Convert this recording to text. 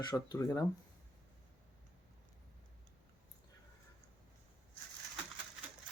70 গ্রাম।